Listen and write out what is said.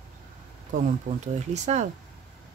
con un punto deslizado.